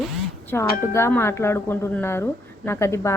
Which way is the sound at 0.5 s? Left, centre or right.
Centre.